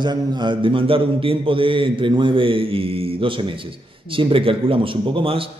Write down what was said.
Vayan a demandar un tiempo de entre 9 y 12 meses. Siempre calculamos un poco más.